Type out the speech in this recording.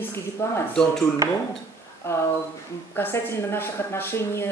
Дипломатии. Dans tout le monde. Касательно наших отношений.